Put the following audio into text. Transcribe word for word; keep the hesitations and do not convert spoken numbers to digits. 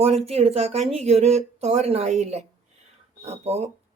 ഒലത്തിയെടുത്താൽ കഞ്ഞിക്കൊരു തോരനായില്ലേ. അപ്പോൾ.